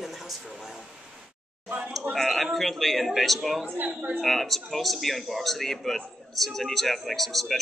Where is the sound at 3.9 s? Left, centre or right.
Right.